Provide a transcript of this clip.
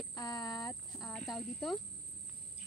At tawag dito,